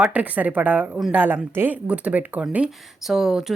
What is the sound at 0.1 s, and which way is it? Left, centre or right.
Speech, right.